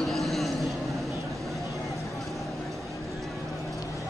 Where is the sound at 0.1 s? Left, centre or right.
Centre.